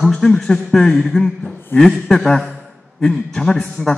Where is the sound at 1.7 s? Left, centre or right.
Left.